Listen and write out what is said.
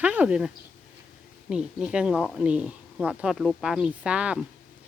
าวเลยนะ นี่ก็เงาะนี่เงาะทอดรูปลามีซ้ำ